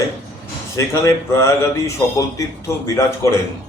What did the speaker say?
সেখানে প্রয়াগাদি সকল তীর্থ বিরাজ করেন।